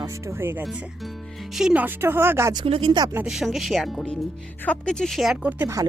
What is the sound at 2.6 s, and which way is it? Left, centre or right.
Speech, right.